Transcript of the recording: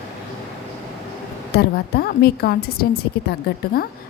తర్వాత మీ కాన్సిస్టెన్సీకి తగ్గట్టుగా.